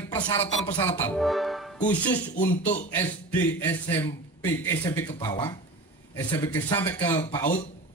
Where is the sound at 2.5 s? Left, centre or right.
Left.